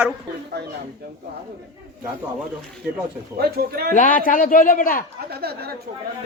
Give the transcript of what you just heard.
જા તો આવવા દો. કેટલો છે છોકરો? લા ચાલો, જોઈ લો બેટા. દાદા, જરા છોકરા.